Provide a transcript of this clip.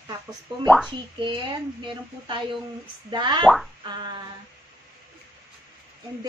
Tapos po may chicken. Meron po tayong isda. And